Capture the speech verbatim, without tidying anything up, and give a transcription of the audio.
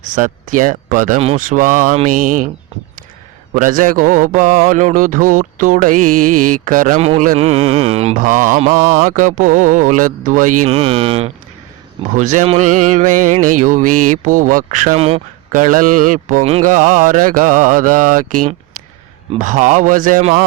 సత్య పదము స్వామి. వ్రజగోపాలుడు ధూర్తుడై కరములన్ భామాకపోలద్వయిన్ భుజముల్ వేణియు వీపు వక్షము కళల్ పొంగారగాదాకి భావజమా.